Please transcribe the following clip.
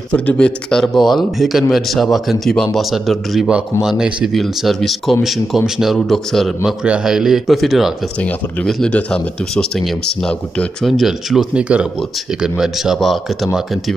ፍርድ ቤት ቀርበዋል። የቀድሞ የአዲስ አበባ ከንቲባ አምባሳደር ድሪባ ኩማና የሲቪል ሰርቪስ ኮሚሽን ኮሚሽነሩ ዶክተር መኩሪያ ኃይሌ በፌዴራል ከፍተኛ ፍርድ ቤት ልደታ ምድብ ሶስተኛ የሙስና ጉዳዮች ወንጀል ችሎት ነው የቀረቡት። የቀድሞ የአዲስ አበባ ከተማ ከንቲባ